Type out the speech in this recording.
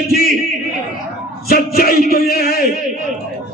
थी। सच्चाई तो यह है।